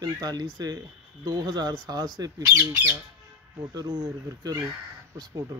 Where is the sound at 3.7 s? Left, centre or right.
Right.